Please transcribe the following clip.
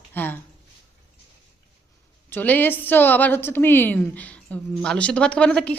হ্যাঁ, চলে এসছো। আবার হচ্ছে তুমি আলু সিদ্ধ ভাত খাবে না তো কি?